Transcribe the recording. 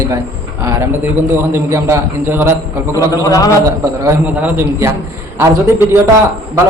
ভাই। আর আমরা দুই বন্ধু ওখান থেকে আমরা এনজয় করাত, অল্প ঘোরাঘুরি করাত, বাজার মজা করাত যাইমু গিয়া। আর যদি ভিডিওটা ভালো।